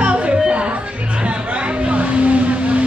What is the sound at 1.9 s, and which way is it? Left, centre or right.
Vehicle, right.